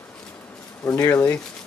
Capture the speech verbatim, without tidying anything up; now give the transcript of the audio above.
Or nearly.